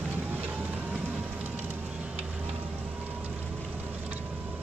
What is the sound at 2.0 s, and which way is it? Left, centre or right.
Music, right.